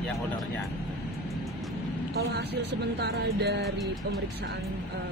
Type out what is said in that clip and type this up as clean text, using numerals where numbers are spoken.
Ya, ownernya. Kalau hasil sementara dari pemeriksaan